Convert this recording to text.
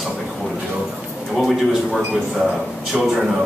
Something cool to do. And what we do is we work with children of